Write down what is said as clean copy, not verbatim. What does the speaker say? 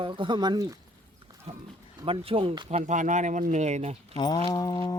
ก็มันช่วงผ่านๆมาเนี่ยมันเหนื่อยนะ อ๋อ